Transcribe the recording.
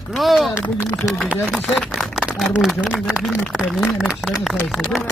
Eğer bugün bu sürece geldiysek Erbay Hocam'ın ve Bir Mutlu Derneği'nin emekçilerinin sayesindedir.